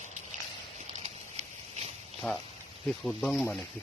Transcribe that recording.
ถ้าพิสูจน์เบิ่งบัดนี้สิ